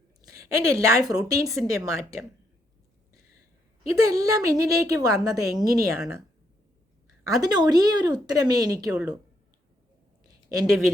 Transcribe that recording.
എന്റെ ലൈഫ് റുട്ടീൻസിന്റെ മാറ്റം, ഇതെല്ലാം എന്നിലേക്ക് വന്നത് എങ്ങനെയാണ്? അതിന് ഒരേ ഒരു ഉത്തരമേ എനിക്കുള്ളൂ. എന്റെ.